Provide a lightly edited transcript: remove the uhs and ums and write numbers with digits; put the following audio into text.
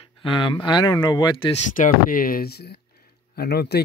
I don't know what this stuff is. I don't think